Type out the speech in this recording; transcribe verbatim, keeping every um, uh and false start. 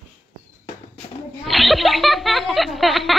मिठाई।